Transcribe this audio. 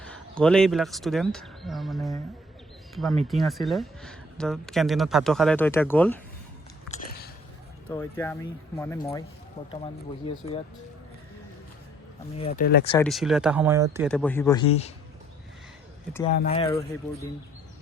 গ'ল এইবিলাক ষ্টুডেণ্ট, মানে কিবা মিটিং আছিলে, তো কেণ্টিনত ভাতো খালে, তো এতিয়া গ'ল। তো এতিয়া আমি, মানে মই বৰ্তমান বহি আছোঁ ইয়াত। আমি ইয়াতে লেকচাৰ দিছিলোঁ এটা সময়ত ইয়াতে বহি বহি, এতিয়া নাই আৰু সেইবোৰ দিন।